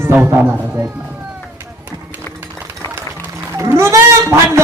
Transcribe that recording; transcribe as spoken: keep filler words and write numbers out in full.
चौथा महाराज आहेत. हृदय.